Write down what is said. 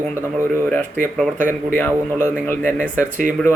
നമ്മളൊരു രാഷ്ട്രീയ പ്രവർത്തകൻ കൂടിയാവും എന്നുള്ളത് നിങ്ങൾ എന്നെ സെർച്ച് ചെയ്യുമ്പോഴും.